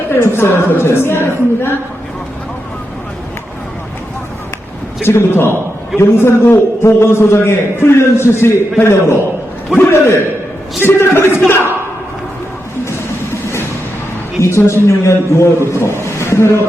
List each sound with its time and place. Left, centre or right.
0.1 s a man's voice: left
5.0 s a man's voice: left
14.4 s a man's voice: left
15.8 s a sound: left